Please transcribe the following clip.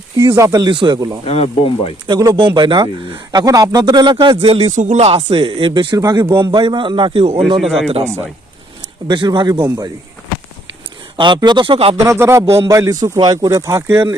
কি জাতের লিচু এগুলো? বোম্বাই। এগুলো বোম্বাই না? এখন আপনাদের এলাকায় যে লিচুগুলো আছে এই বেশিরভাগই বোম্বাই নাকি অন্য অন্য জাতের আছে? বেশিরভাগই বোম্বাই। প্রিয় দর্শক, আপনারা যারা বোম্বাই লিচু ক্রয় করে থাকেন